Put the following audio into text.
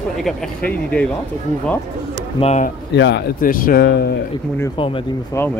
Ik heb echt geen idee wat of hoe wat. Maar ja, het is, ik moet nu gewoon met die mevrouw mee.